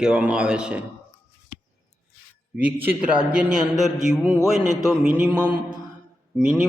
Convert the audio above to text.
કહેવામાં આવે છે. વિકસિત રાજ્યની અંદર જીવવું હોય ને તો મિનિમમ.